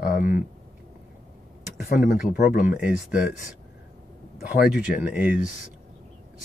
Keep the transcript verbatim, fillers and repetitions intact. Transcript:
Um, the fundamental problem is that hydrogen is